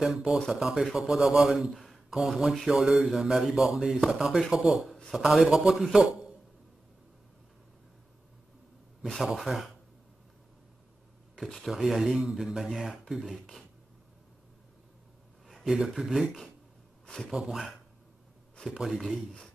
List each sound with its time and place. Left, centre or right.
0.5 s a man's voice: centre
2.1 s a man's voice: centre
9.2 s a man's voice: centre
11.6 s speech: centre
15.4 s a sound: centre
16.0 s speech: centre
17.0 s a sound: centre
17.3 s a man's voice: centre